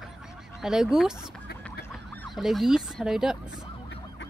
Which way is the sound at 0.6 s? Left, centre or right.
Centre.